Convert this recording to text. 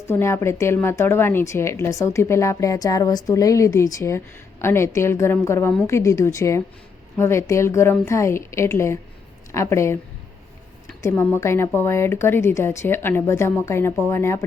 વસ્તુને આપણે તેલમાં તળવાની છે. એટલે સૌથી પહેલાં આપણે આ ચાર વસ્તુ લઈ લીધી છે અને તેલ ગરમ કરવા મૂકી દીધું છે. હવે તેલ ગરમ થાય એટલે આપણે તેમાં મકાઈના પૌવા એડ કરી દીધા છે અને બધા મકાઈના પૌવાને આપણે